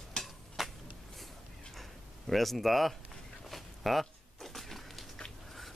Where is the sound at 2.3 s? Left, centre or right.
Centre.